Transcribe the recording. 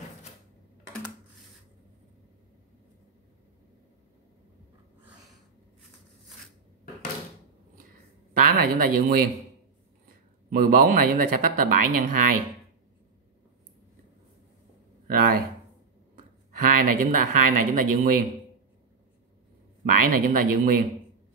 8 này chúng ta giữ nguyên. 14 này chúng ta sẽ tách ra 7 nhân 2. Rồi 2 này chúng ta giữ nguyên. 7 này chúng ta giữ nguyên.